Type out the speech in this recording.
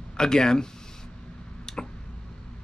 Again.